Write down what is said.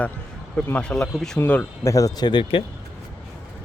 খুব মাশাআল্লাহ খুবই সুন্দর দেখা যাচ্ছে এদেরকে।